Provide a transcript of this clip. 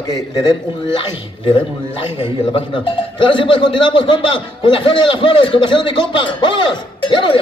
Que le den un like, le den un like ahí a la página. Claro, sí, pues continuamos, compa, con la Feria de las Flores, con mi compa. ¡Vámonos! Ya no.